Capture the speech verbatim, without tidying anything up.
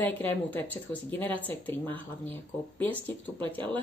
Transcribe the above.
B krému té předchozí generace, který má hlavně jako pěstit tu pleť, ale